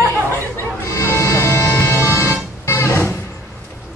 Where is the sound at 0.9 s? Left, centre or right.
Left.